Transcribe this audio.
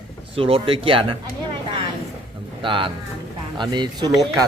ชูรสด้วยเกียร์นะ อันนี้อะไร ตาล น้ำตาล อันนี้ชูรสค่ะ